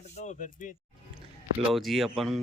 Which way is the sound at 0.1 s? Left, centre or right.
Centre.